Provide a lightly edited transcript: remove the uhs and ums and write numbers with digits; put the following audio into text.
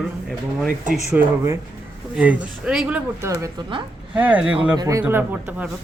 এবং অনেক টিকসই হবে। এই রেগুলার পড়তে পারবে তো না? হ্যাঁ, রেগুলার পড়তে পারবে।